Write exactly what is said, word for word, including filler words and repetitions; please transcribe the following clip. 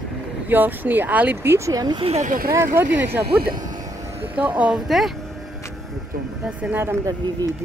Još nije, ali bit će, ja mislim da do kraja godine će da bude. I to ovde, ja se nadam da vi vidite.